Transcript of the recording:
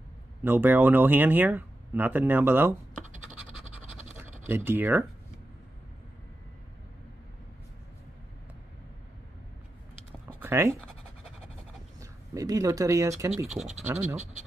No barrel, no hand here. Nothing down below. The deer. Okay. Maybe Loterias can be cool. I don't know.